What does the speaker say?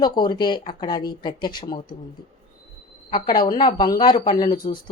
కోరితే అక్కడ అది ప్రత్యక్షమవుతూ ఉంది. అక్కడ ఉన్న బంగారు పండ్లను చూస్తూ.